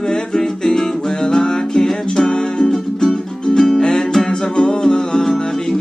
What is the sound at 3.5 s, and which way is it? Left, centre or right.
Music, left.